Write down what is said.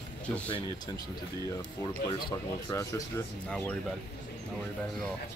Don't pay any attention to the Florida players talking a little trash yesterday? Not worried about it. Not worried about it at all.